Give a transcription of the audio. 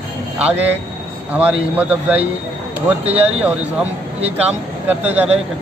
आगे हमारी हिम्मत अफजाई होती जा रही है और हम ये काम करते जा रहे हैं।